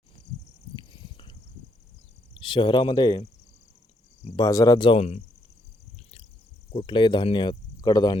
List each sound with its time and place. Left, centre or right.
0.9 s a sound: centre
2.3 s speech: left
4.2 s cricket: left
4.4 s speech: centre
6.7 s speech: centre